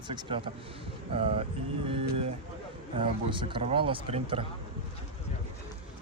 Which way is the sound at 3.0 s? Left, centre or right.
Centre.